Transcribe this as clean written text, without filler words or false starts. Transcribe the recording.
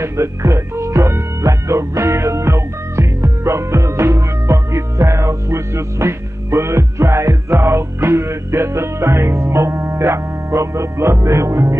In the cut, struck like a real OG from the hood, funky town, swish your sweet, but dry is all good. That the thing smoked out from the blunt that we be.